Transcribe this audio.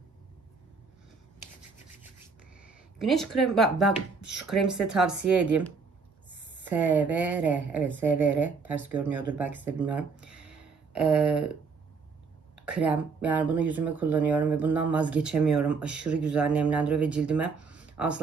Güneş kremi, bak şu kremi size tavsiye edeyim. SVR. Evet, SVR. Ters görünüyordur belki size, bilmiyorum. Krem. Yani bunu yüzüme kullanıyorum ve bundan vazgeçemiyorum. Aşırı güzel nemlendiriyor ve cildime asla